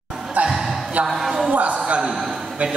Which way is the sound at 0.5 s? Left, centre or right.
Centre.